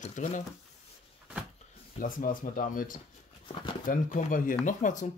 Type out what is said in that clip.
Stück drin. Lassen wir es mal damit. Dann kommen wir hier nochmal zum